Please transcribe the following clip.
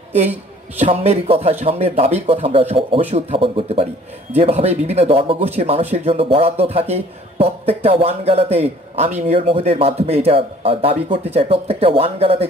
এই সাম্যের কথা, সাম্যের দাবির কথা আমরা অবশ্যই উত্থাপন করতে পারি। যেভাবে বিভিন্ন ধর্মগোষ্ঠীর মানুষের জন্য বরাদ্দ থাকে, প্রত্যেকটা ওয়ানগালাতে আমি মেয়র মহোদয়ের মাধ্যমে এটা দাবি করতে চাই, প্রত্যেকটা ওয়ানগালাতে।